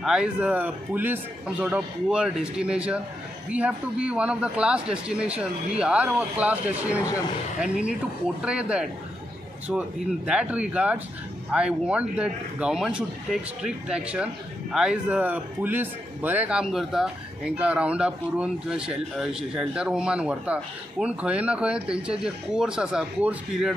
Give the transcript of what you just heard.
आयज police some sort of poor destination. We have to be one of the class destination. We are a class destination and we need to portray that. So in that regards, I want that government should take strict action. आयज police बरें काम करता, हेंकां round up करून shelter होमान व्हरता, पूण खंय ना खंय तेंचे जे कोर्स आसा, कोर्स पिरियड.